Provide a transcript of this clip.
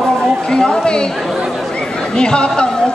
Mo kinami, nihata mo.